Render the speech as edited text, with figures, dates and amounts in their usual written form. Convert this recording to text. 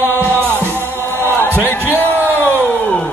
Thank you.